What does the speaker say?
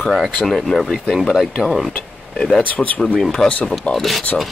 Cracks in it and everything, but I don't. That's what's really impressive about it. So.